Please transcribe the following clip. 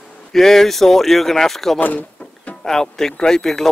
You thought you were going to have to come and out dig great big